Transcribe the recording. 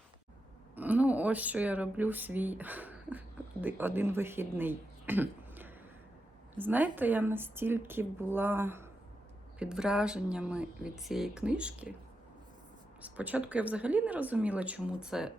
Ну, ось що я роблю в свій один вихідний. Знаєте, я настільки була під враженнями від цієї книжки. Спочатку я взагалі не розуміла, чому це.